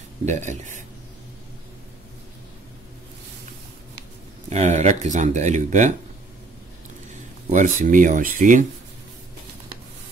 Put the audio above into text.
ده ألف. ركز عند ألف باء وارسم 120.